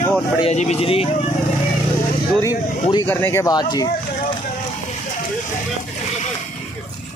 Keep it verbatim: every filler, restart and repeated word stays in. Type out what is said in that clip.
बहुत बढ़िया जी, बिजली दूरी पूरी करने के बाद जी।